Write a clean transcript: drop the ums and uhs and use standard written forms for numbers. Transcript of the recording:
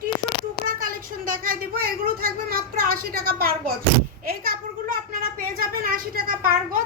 টিস্যুর টুকরা কালেকশন দেখাই দিব। এগুলো থাকবে মাত্র 80 টাকা পার গজ। এই কাপড়গুলো আপনারা পেয়ে যাবেন 80 টাকা পার গজ।